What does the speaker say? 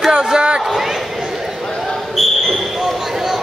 Go, Zach.